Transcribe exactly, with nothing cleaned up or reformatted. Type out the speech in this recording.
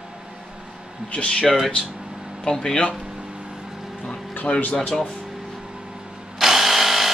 And just show it pumping up. Right, close that off.